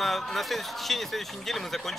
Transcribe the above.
В течение следующей недели мы закончим.